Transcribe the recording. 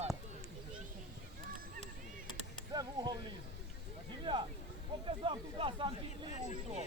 Все в угол лізе. Дем'ян, показав туди, сам під ліву ушов.